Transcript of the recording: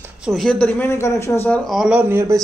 So here the remaining connections are all are nearby.